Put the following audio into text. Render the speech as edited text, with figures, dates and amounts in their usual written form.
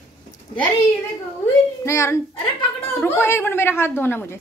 यार ये देखो, नहीं यार, अरे पकड़ो। रुको एक मिनट, मेरा हाथ धोना मुझे।